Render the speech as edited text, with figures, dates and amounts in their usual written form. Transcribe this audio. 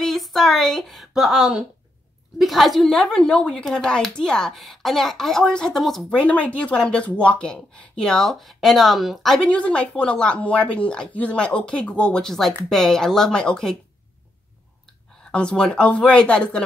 Sorry, but because you never know when you're gonna have an idea. And I always had the most random ideas when I'm just walking, you know? And I've been using my phone a lot more. I've been using my OK Google, which is like bae. I love my OK. I was worried that it's gonna